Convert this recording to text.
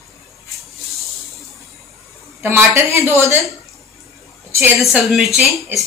टमाटर हैं 2 अदद, 6 अदद सब्ज मिर्चें।